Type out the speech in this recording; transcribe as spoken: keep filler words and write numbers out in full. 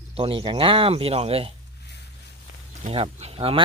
ตัวนี้ก็งามพี่น้องเลย นี่ครับเอามา